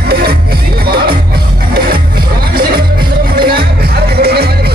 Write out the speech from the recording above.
यो बाण भगवान श्री कृष्ण।